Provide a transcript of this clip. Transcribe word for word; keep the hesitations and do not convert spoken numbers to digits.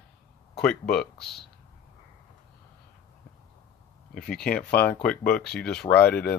QuickBooks. If you can't find QuickBooks, you just write it in.